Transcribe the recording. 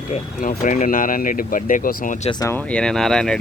మా friend Narayana Reddy birthday కోసం వచ్చేసాము. ఈయన నారాయణ రెడ్డి.